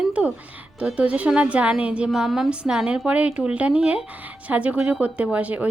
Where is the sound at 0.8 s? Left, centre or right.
Centre.